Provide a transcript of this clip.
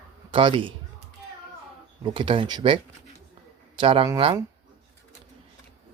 가디, 로켓단의 추백, 짜랑랑.